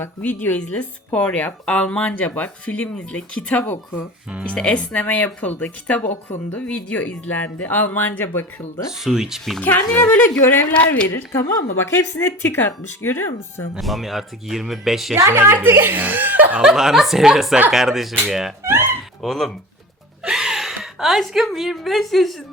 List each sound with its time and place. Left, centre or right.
0.2 s speech: left
8.9 s speech: centre
9.6 s a woman's voice: left
11.3 s speech: left
11.8 s speech: left
12.4 s speech: left
13.7 s speech: centre
15.3 s a woman's voice: right
16.6 s speech: centre
18.6 s a woman's voice: right
19.2 s speech: centre
20.2 s a woman's voice: centre